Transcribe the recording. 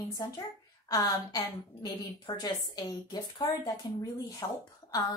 Center and maybe purchase a gift card that can really help.